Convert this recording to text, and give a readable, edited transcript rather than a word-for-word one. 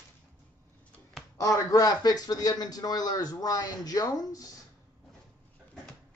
Autographics for the Edmonton Oilers, Ryan Jones.